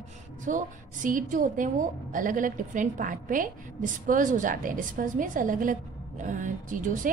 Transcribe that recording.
सो seed जो होते हैं वो अलग अलग डिफरेंट पार्ट पे डिस्पर्स हो जाते हैं। डिस्पर्स मीन्स अलग अलग चीज़ों से।